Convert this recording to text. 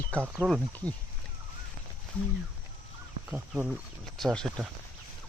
কাকরোল নাকি? কাকরোল চাষ এটা।